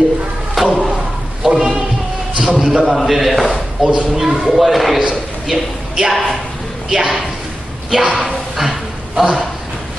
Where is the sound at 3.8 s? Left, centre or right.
Right.